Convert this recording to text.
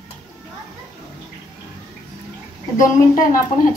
2 मिनटं आहे ना आपण.